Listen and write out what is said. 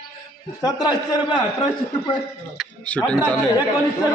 1700 रुपये, 1800 रुपये. शूटिंग चालू आहे. 1900.